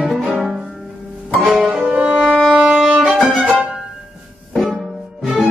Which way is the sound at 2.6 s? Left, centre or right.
Centre.